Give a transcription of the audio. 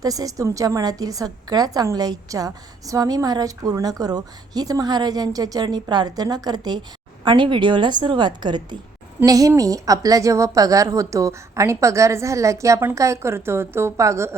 तसेच तुमच्या मनातील सगळ्या चांगल्या इच्छा स्वामी महाराज पूर्ण करो हीच महाराजांच्या चरणी प्रार्थना करते आणि व्हिडिओला सुरुवात करते. नेहमी आपला जेव्हा पगार होतो आणि पगार झाला की आपण काय करतो, तो.